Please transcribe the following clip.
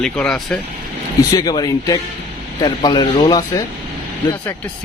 করা আছে, কিছু একেবারে ইনটেক, তেরপালের রোল আছে। একটা।